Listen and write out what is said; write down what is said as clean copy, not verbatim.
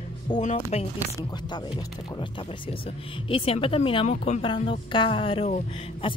1.25. Está bello este color, está precioso. Y siempre terminamos comprando caro. Así.